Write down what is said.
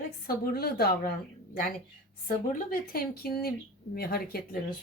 Sabırlı davran, yani sabırlı ve temkinli mi hareketlerini.